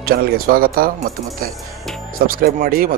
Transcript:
ಚಾನಲ್ಗೆ ಸ್ವಾಗತ. ಮತ್ತು ಮತ್ತೆ ಸಬ್ಸ್ಕ್ರೈಬ್ ಮಾಡಿ.